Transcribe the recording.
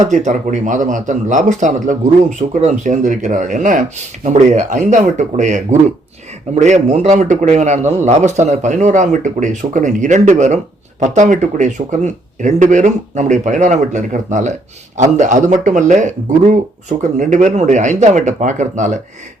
தரக்கூடிய மாதமாகத்தான் லாபஸ்தானத்தில் குருவும் சுக்கிரனும் சேர்ந்திருக்கிறார்கள். என்ன, நம்முடைய ஐந்தாம் வீட்டுக்குடைய குரு நம்முடைய மூன்றாம் வீட்டுக்குடையவனாக இருந்தாலும் லாபஸ்தான 11ஆம் வீட்டுக்குடைய சுக்கிரன் இரண்டு பேரும், 10ஆம் வீட்டுக்குடைய சுக்கிரன் ரெண்டு பேரும் நம்முடைய 11ஆம் வீட்டில் இருக்கிறதுனால, அது மட்டுமல்ல குரு சுக்கிரன் ரெண்டு பேரும் நம்முடைய ஐந்தாம் வீட்டை பார்க்கறதுனால.